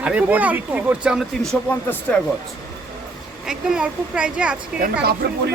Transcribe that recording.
আর এই বডি বিক্রি করছে আমরা 350 টাকা গজ। একদম অল্প প্রাইজে আজকের এই কাপড়ের।